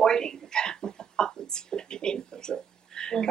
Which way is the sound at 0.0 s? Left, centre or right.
Left.